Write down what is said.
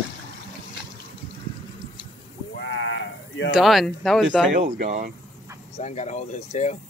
Wow. Yo. Done. That was done. His tail's gone. Son got a hold of his tail.